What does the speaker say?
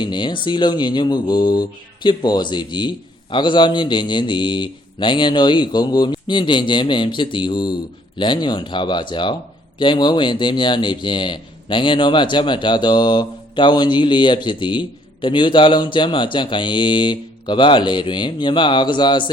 နှင့် စည်းလုံးညီညွတ်မှုကို ဖြစ်ပေါ်စေပြီး အားကစားမြှင့်တင်ခြင်းသည် နိုင်ငံတော်၏ဂုဏ်ကိုမြှင့်တင်ခြင်းပင်ဖြစ်သည်ဟု လမ်းညွှန်ထားပါကြောင်း။ ပြိုင်ပွဲဝင်အသင်းများအနေဖြင့် နိုင်ငံတော်မှချမှတ်ထားသော တာဝန်ကြီးလေးရပ်ဖြစ်သည့် တမျိုးသားလုံးကျန်းမာကြံ့ခိုင်ရေး၊ ကမ္ဘာ့အလယ်တွင် မြန်မာ့အားကစားအဆ